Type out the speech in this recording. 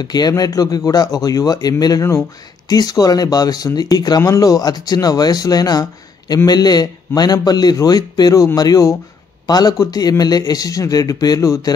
కేబినెట్లోకి కూడా ఒక యువ ఎమ్మెల్యేలను తీసుకోవాలని భావిస్తుంది. ఈ క్రమంలో అతి చిన్న వయస్సులైన ఎమ్మెల్యే మైనంపల్లి రోహిత్ పేరు మరియు పాలకుర్తి ఎమ్మెల్యే యశస్విని రెడ్డి పేర్లు తెర